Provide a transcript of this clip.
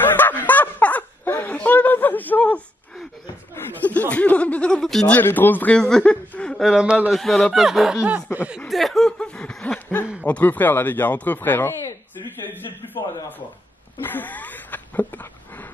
Oh, il a de la chance. Il pue la merde. Pidi, elle est trop stressée. Elle a mal, elle se met à la place de Vince. De ouf. Entre frères là, les gars, entre frères. Hein. C'est lui qui avait visé le plus fort la dernière fois.